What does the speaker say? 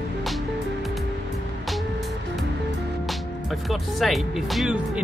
I forgot to say, if you've